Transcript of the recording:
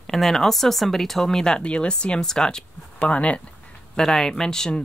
And then also somebody told me that the Illicium Scotch bonnet that I mentioned